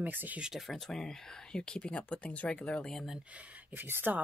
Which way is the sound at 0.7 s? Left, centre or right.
Centre.